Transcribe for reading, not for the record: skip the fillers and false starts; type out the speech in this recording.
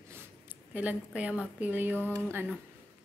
Kailan ko kaya ma-feel yung ano,